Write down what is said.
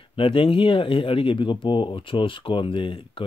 Na tenghia e alike pikopo o Jos Konde.